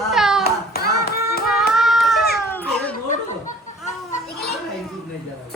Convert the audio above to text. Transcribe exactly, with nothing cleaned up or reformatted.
ನೋಡು.